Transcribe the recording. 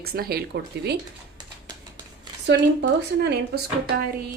ಹೇಳ್ಕೊಡ್ತೀವಿ. ಸೊ ನಿಮ್ಮ ಪರ್ಸನ್ನ ನೆನಪಿಸ್ಕೋತಾ ಇರಿ.